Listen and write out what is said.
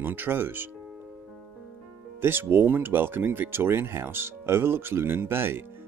Montrose. This warm and welcoming Victorian house overlooks Lunan Bay,